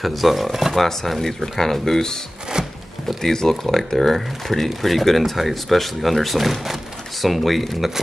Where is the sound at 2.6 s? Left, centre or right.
Centre.